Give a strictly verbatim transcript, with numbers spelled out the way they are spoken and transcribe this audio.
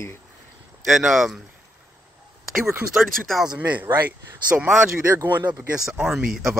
And um, he recruits thirty-two thousand men, right? So mind you, they're going up against an army of